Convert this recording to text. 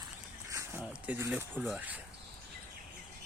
আর তেঁতুলের ফুলও আসছে।